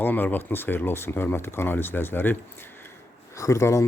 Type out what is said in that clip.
Salam, hər vaxtınız xeyirli olsun, hörmətli kanal izləyiciləri. Xırdalanda.